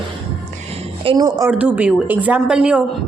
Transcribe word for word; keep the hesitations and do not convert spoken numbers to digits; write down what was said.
એનું અડધું પીવું. એક્ઝામ્પલ લ્યો.